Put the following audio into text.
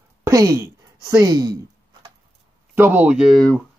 P, C, W.